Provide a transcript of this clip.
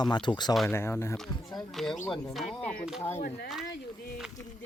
มาถูกซอยแล้วนะครับ ใช่แปรอ้วนเถอะเนาะคนไทย อ้วนนะอยู่ดีกิน